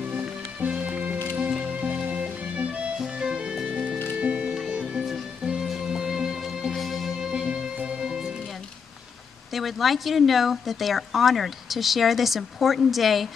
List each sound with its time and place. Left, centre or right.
0.6 s music: right
3.0 s music: centre
6.7 s music: centre
9.5 s speech: centre